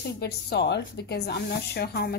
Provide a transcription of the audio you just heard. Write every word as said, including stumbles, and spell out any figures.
Little bit salt because I'm not sure how much.